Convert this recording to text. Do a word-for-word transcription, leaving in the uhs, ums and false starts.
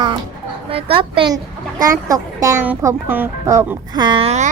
มันก็เป็นการตกแต่งผมของผมค่ะ